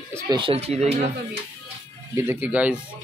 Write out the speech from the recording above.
Special चीज़ है ये। देखिए गाइस।